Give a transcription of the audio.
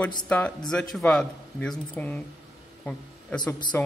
Pode estar desativado, mesmo com essa opção.